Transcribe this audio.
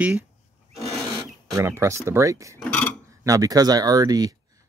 We're going to press the brake. Now, because I already